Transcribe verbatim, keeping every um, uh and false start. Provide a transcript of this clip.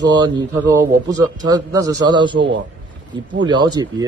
说你，他说我不知，他那时候他说我，你不了解别。